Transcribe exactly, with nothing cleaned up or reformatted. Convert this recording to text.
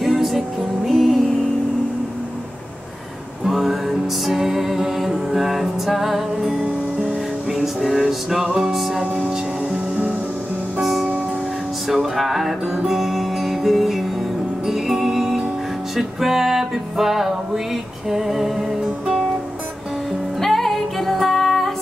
Music and me. Once in a lifetime means there's no second chance. So I believe that you and me should grab it while we can. Make it last.